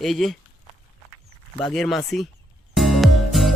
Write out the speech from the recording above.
এই যে বাঘের মাসি।